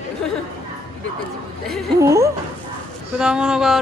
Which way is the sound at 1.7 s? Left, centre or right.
Centre.